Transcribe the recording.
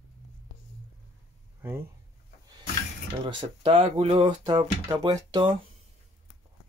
Ahí. El receptáculo está puesto.